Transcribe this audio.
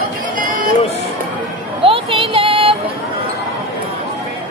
Push. Go, Caleb!